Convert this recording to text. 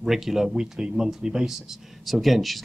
regular, weekly, monthly basis. So again, she's